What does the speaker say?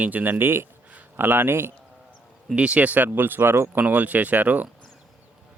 అలానే DCSR bulls వారు కొనుగోలు చేశారు.